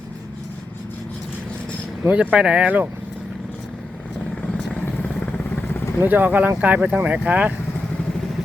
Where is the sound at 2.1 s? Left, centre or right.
Centre.